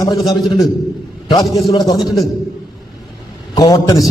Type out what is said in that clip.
ക്യാമറകൾ സ്ഥാപിച്ചിട്ടുണ്ട്. ട്രാഫിക് കേസുകളോടെ കുറഞ്ഞിട്ടുണ്ട്. കോട്ട.